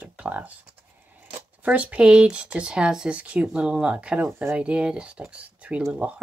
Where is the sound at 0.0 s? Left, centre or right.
Right.